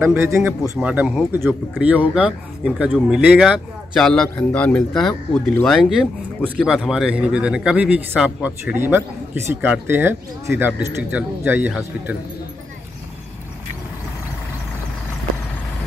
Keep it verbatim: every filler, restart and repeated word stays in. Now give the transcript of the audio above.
भेजेंगे, पोस्टमार्टम हो कि जो प्रक्रिया होगा, इनका जो मिलेगा चार लाख खानदान मिलता है वो दिलवाएंगे। उसके बाद हमारे यही निवेदन है, कभी भी सांप को आप छेड़िए मत, किसी काटते हैं सीधा आप डिस्ट्रिक्ट जाइए हॉस्पिटल।